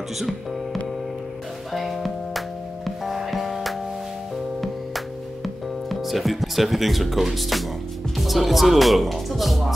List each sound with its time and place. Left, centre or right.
1.7 s music: centre
8.2 s speech: centre